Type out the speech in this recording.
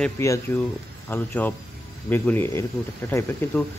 পেঁয়াজু, আলু চপ, বেগুনি এরকম একটা টাইপের, কিন্তু।